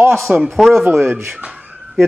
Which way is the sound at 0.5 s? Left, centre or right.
Centre.